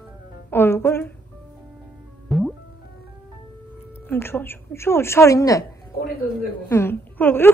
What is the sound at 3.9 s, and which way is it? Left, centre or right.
A woman's voice, centre.